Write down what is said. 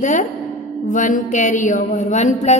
1 carry over, 1 plus.